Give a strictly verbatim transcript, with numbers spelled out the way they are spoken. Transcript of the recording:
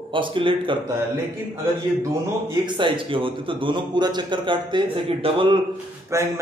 ऑस्कुलेट करता है। लेकिन अगर ये दोनों एक साइज के होते तो दोनों पूरा चक्कर काटते, जैसे कि डबल क्रैंक।